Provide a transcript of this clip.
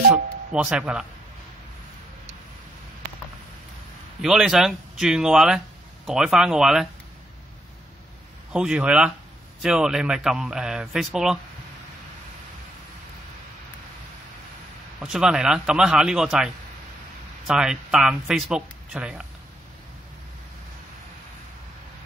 出 WhatsApp 噶啦。如果你想轉嘅話咧，改翻嘅話咧，hold 住佢啦，之後你咪撳Facebook 咯。我出翻嚟啦，撳一下呢個掣，就係彈 Facebook 出嚟噶。